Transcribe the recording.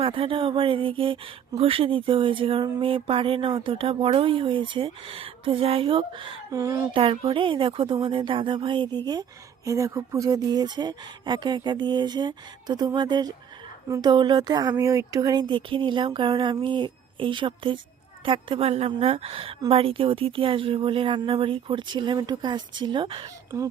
মাথাটা আবার এদিকে ঘষে দিতে হয়েছে, কারণ মেয়ে পারে না অতটা, বড়ই হয়েছে। তো যাই হোক, তারপরে এই দেখো তোমাদের দাদা ভাই এদিকে এই দেখো পুজো দিয়েছে, একা একা দিয়েছে। তো তোমাদের দৌলতে আমিও একটুখানি দেখে নিলাম, কারণ আমি এই সপ্তাহে থাকতে পারলাম না, বাড়িতে অতিথি আসবে বলে রান্নাবাড়ি করছিলাম, একটু কাজ ছিল।